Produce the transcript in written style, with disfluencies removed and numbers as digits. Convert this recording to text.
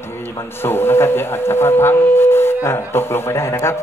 ทีมันสูงนะครับเดี๋ยวอาจจะพลาดพลั้ง ตกลงไปได้นะครับ